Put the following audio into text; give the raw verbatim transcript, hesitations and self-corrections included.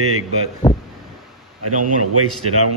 Big, but I don't want to waste it. I don't.